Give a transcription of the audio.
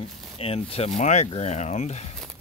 Into my ground.